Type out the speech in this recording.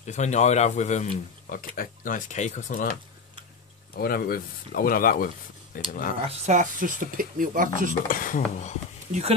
It's something I would have with like a nice cake or something like that. I wouldn't have it with. I wouldn't have that with anything like that. That's just to pick me up. That's just. You could.